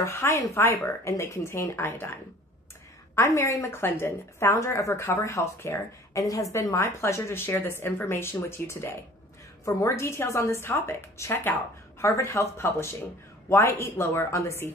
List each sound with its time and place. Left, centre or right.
0.0 s a woman's voice: left
3.2 s a woman's voice: left
9.7 s a woman's voice: left